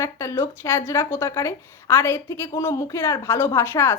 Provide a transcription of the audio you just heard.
একটা লোক, ছ্যাঁচড়া কোথাকারে। আর এর থেকে কোনো মুখের আর ভালো ভাষা।